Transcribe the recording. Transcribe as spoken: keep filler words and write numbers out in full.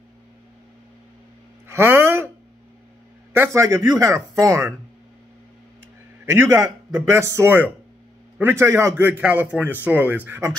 Huh? That's like if you had a farm and you got the best soil. Let me tell you how good California soil is. I'm